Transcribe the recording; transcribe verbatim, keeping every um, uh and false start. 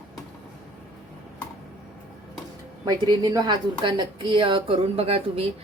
मैत्रिणींनो, हा झुणका नक्की करून बघा तुम्ही.